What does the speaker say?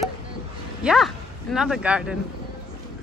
Yeah, another garden.